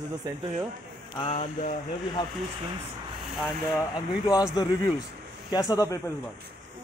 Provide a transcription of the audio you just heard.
This is the center here, and here we have few students, and I'm going to ask the reviews. कैसा था paper इस बार?